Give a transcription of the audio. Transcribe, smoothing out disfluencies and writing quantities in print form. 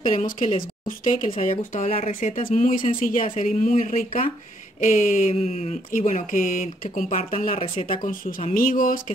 Esperemos que les guste, que les haya gustado la receta. Es muy sencilla de hacer y muy rica. Y bueno, que compartan la receta con sus amigos, que